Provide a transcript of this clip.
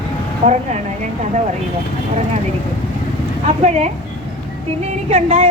ഉറങ്ങാണ്, ഞാൻ കഥ പറയുക, ഉറങ്ങാതിരിക്കും. അപ്പോഴേ പിന്നെ എനിക്കുണ്ടായ.